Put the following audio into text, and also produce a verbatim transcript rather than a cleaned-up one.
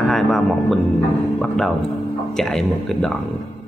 Hai ba một mình bắt đầu chạy một cái đoạn.